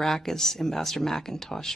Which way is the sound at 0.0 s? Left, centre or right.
Centre.